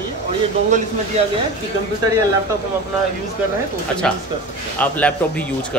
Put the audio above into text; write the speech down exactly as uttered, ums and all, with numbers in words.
और ये डोंगल इसमें दिया गया है कि कंप्यूटर या लैपटॉप हम अपना यूज़ कर रहे हैं तो उसे भी अच्छा, यूज़ कर सकते हैं। आप लैपटॉप भी यूज कर।